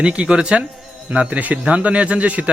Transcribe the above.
তিনি কি করেছেন না, তিনি সিদ্ধান্ত নিয়েছেন যে সীতা।